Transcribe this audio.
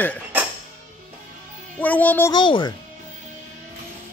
Where the one more going?